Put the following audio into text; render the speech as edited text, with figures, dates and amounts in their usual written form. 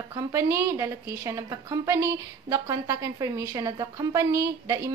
Company, the location of the company, the contact information of the company, the